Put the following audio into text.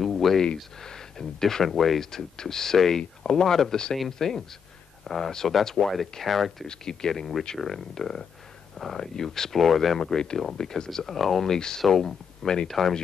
New ways and different ways to say a lot of the same things. So that's why the characters keep getting richer and you explore them a great deal, because there's only so many times.